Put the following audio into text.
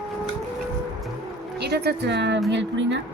এটা তো ভেলপুরি না?